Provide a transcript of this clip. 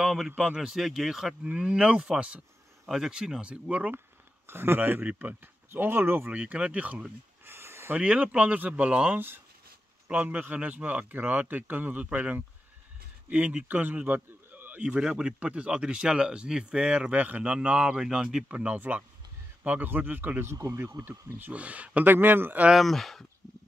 Met die plant en dan sê ek, jy gaan nou vassit. As ek sien, dan is hy oor hom, dan draai hy by die punt. Dis ongelooflik, jy kan dit nie glo nie. Maar die hele planter se balans, plantmeganisme, akkuraatheid, kunsmisverspreiding en die kunsmis wat jy weet by die put is altyd dieselfde is, nie ver weg en dan naby en dan diep en dan vlak. Maak 'n groot verskil, dis hoekom die goed ook nie so lyk. Want ek meen,